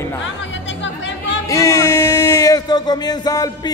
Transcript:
Vamos, yo tengo fe en vos. Y esto comienza al pie.